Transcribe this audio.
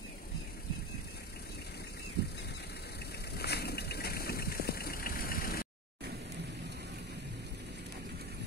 (no speech)